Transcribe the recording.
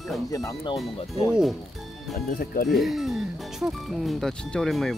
이제 막 나오는 것 같아. 오! 완전 색깔이. 추억 돋는다. 진짜 오랜만에.